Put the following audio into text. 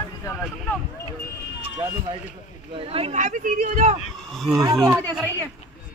भाभी सीधी हो जाओ, देख रही है।